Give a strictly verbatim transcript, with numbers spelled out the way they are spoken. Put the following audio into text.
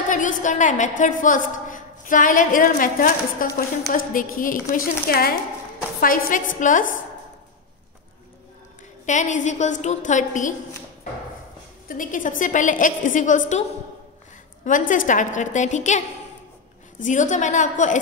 Method use करना है? Method first, trial and error method. इसका क्वेश्चन फर्स्ट देखिए, इक्वेशन क्या है, five x plus ten is equals to thirty. तो देखिए सबसे पहले x is equals to one से स्टार्ट करते हैं, ठीक है। जीरो तो मैंने आपको।